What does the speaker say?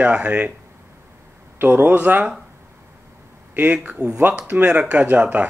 है तो रोज़ा एक वक्त में रखा जाता।